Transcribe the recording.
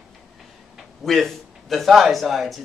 With the thiazides,